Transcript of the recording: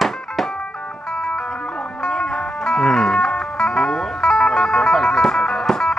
โอ้ย ของไฟเท่าไหร่